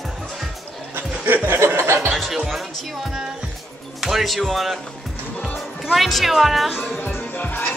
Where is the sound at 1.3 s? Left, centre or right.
Right.